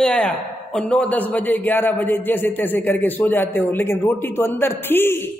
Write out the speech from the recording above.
आया और 9-10 बजे 11 बजे जैसे तैसे करके सो जाते हो, लेकिन रोटी तो अंदर थी।